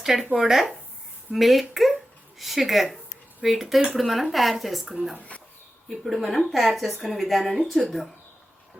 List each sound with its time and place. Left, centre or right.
0.0 s a woman's voice: centre
5.3 s a sound: left
5.9 s speech: centre